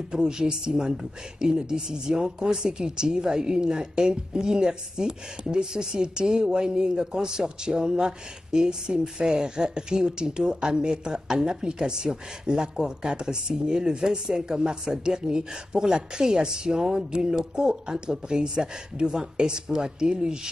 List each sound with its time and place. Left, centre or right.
0.1 s speech: centre